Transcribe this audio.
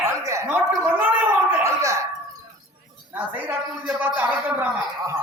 நாட்டு மன்னனே வாழ்க. நான் செய்யற அட்டூழியத்தை பார்த்து அறக்கன்றாங்க.